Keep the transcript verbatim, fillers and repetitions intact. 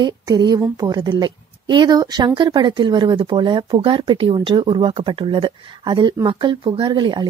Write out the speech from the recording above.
தெரியவும் போறதில்லை. ஏதோ சங்கர் படத்தில் வருவது போல புகார் பெட்டி ஒன்று உருவாக்கப்பட்டுள்ளது. அதில் மக்கள் புகார்களை அளி.